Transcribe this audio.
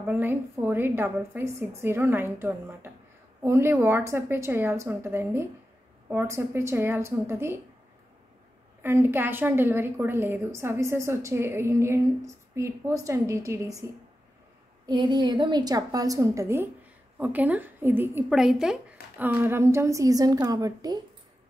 9948556092 అనమాట. ఓన్లీ వాట్సాపే చేయాల్సి ఉంటుందండి, వాట్సాపే చేయాల్సి ఉంటుంది. And cash on delivery కూడా లేదు. సర్వీసెస్ వచ్చే Indian speed post and DTDC ఏది ఏదో మీకు చెప్పాల్సి ఉంటుంది, ఓకేనా? ఇది ఇప్పుడైతే రంజాన్ సీజన్ కాబట్టి.